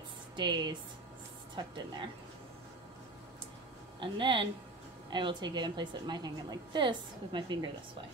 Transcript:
Stays tucked in there. And then I will take it and place it in my hand like this with my finger this way.